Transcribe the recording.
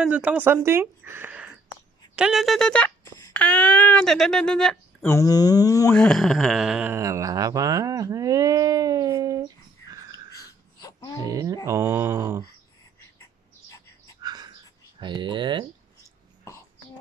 To talk something? Da da da da da. Ah, da da da da da. Oh, lava. Hey. Hey. Oh. Hey.